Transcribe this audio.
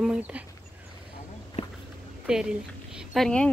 நம்மகிட்ட தெரியல பாருங்க.